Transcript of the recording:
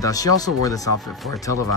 She also wore this outfit for a televised.